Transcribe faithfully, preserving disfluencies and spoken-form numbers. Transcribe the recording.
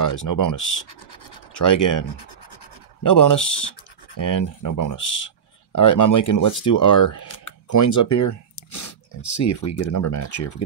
No bonus. Try again. No bonus. And no bonus. All right, Mom Lincoln, let's do our coins up here and see if we get a number match here. If we get